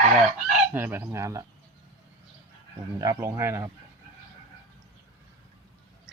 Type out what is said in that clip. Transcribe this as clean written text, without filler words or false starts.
แล้วก็น่าจะไปทำงานละ ผมจะอัพลงให้นะครับ